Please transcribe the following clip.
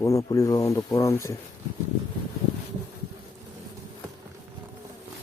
Вона полізла вон до по рамці.